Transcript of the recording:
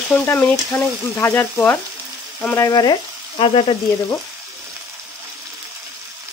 রসুনটা মিনিট খানেক ভাজার পর আমরা এবারে আদাটা দিয়ে দেবো।